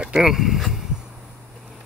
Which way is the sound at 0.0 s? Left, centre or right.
Centre.